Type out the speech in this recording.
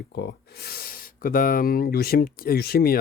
있고, 그다음 유심이.